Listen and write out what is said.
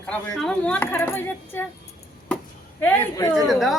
আমার মন খারাপ হয়ে যাচ্ছে। এই তো।